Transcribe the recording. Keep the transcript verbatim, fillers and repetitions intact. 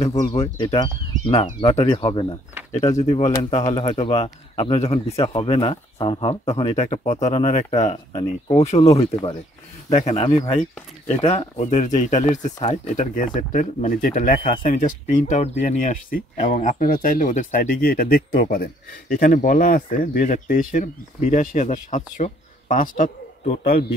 বলবো এটা না, লটারি হবে না। এটা যদি বলেন তাহলে হয়তো বা আপনার যখন ভিসা হবে না সামহাও, তখন এটা একটা প্রতারণার একটা মানে কৌশলও হইতে পারে। দেখেন আমি ভাই এটা ওদের যে ইটালির যে সাইট, এটার গেজেটের মানে যেটা লেখা আছে আমি just print out দিয়ে নিয়ে আসছি, এবং আপনারা চাইলে ওদের সাইটে গিয়ে এটা দেখতেও পারেন। এখানে বলা আছে দুই হাজার তেইশের বিরাশি হাজার সাতশো পাঁচটা টোটাল।